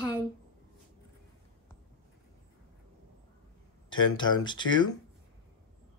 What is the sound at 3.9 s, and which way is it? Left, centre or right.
Speech, centre.